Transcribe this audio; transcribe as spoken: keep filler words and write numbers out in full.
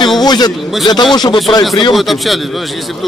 Вывозят для того, чтобы прием. Общались, понимаешь, если бы.